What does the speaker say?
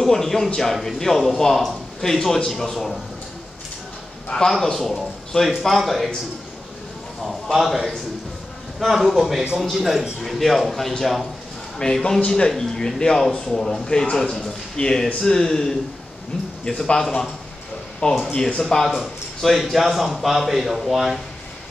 如果你用甲原料的话，可以做几个索隆？8个索隆，所以8个 x，哦，8个 x。那如果每公斤的乙原料，我看一下哦，每公斤的乙原料索隆可以做几个？也是8个吗？哦，也是8个，所以加上8倍的 y。